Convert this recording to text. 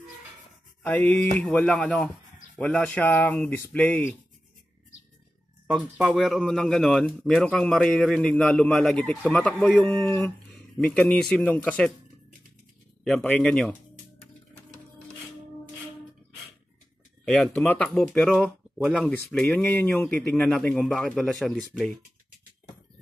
ay walang ano, wala siyang display. Pag power on mo ng ganon, meron kang maririnig na lumalagitik. Tumatakbo yung mechanism ng cassette. Yan, pakinggan nyo. Ayan, tumatakbo pero walang display. Yun ngayon yung titingnan natin kung bakit wala siyang display.